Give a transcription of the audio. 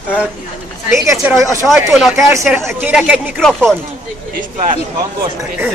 Még egyszer a sajtónak kérek egy mikrofont. István, hangos.